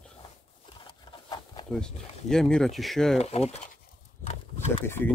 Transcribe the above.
То есть я мир очищаю от всякой фигни.